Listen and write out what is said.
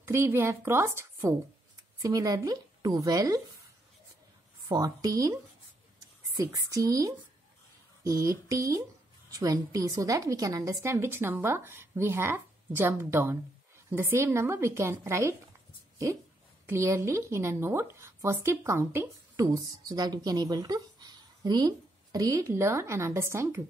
3 we have crossed 4. Similarly, 12, 14, 16, 18, 20, so that we can understand which number we have jumped on. The same number we can write it clearly in a note for skip counting twos, so that you can able to read, learn and understand quickly.